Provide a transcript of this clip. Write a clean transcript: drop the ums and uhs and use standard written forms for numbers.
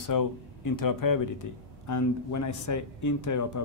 So interoperability. And when I say interoperability,